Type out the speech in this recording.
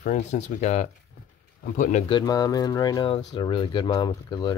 For instance, I'm putting a good mom in right now. This is a really good mom with a good litter.